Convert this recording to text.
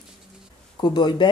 Cowboy.